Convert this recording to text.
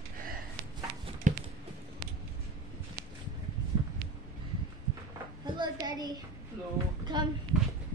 Hello, Daddy. Hello. Come.